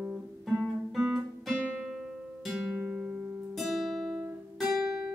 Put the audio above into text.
(no speech)